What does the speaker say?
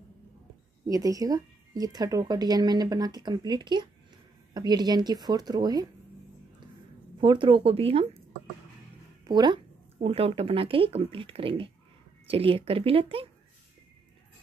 ये देखिएगा, ये थर्ड रो का डिजाइन मैंने बना के कंप्लीट किया। अब ये डिजाइन की फोर्थ रो है। फोर्थ रो को भी हम पूरा उल्टा उल्टा बना के ही कंप्लीट करेंगे। चलिए कर भी लेते हैं।